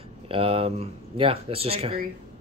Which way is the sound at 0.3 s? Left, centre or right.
Right.